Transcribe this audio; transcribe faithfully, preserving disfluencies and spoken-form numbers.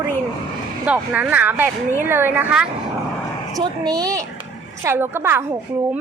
รินทร์ดอกหนาๆแบบนี้เลยนะคะ ชุดนี้ใส่รถกระบะหกรู